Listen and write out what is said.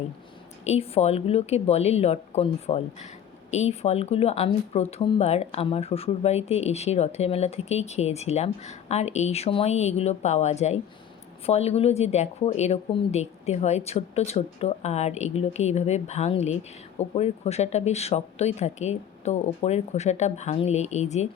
এই ফলগুলোকে বলে লটকন ফল। এই ফলগুলো আমি প্রথমবার আমার শ্বশুরবাড়িতে এসে রথের মেলা থেকেই খেয়েছিলাম, আর এই সময়ই এগুলো পাওয়া যায়। ফলগুলো যে দেখো এরকম দেখতে হয় ছোট্ট ছোট্ট, আর এগুলোকে এইভাবে ভাঙলে ওপরের খোসাটা বেশ শক্তই থাকে, তো ওপরের খোসাটা ভাঙলে এই যে।